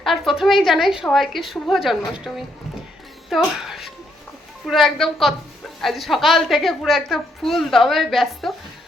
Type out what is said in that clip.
আর প্রথমেই জানাই সবাইকে শুভ জন্মাষ্টমী। তো পুরো একদম আজ সকাল থেকে পুরো একদম ফুল দমে ব্যস্ত।